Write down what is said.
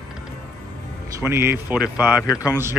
28.45. Here comes